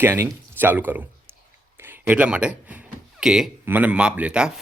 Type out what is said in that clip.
Scanning ચાલુ કરું, એટલા માટે કે મને માપ લેતા.